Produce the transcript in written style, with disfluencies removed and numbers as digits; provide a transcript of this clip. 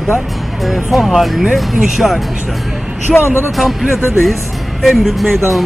Son halini inşa etmişler. Şu anda da tam Plate'deyiz. En büyük meydanın.